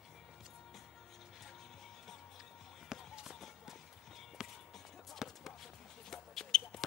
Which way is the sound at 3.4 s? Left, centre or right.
Centre.